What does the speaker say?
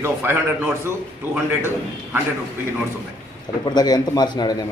500 notes, 200, 100 rupee notes ఉన్నాయి. Sir, ఇప్పటిదాకా ఎంత మార్చినాడని?